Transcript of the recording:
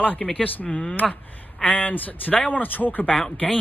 Give me a kiss. And today I want to talk about games.